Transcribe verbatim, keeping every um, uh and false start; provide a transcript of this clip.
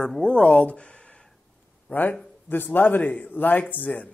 World, right? This levity, Leichtsinn.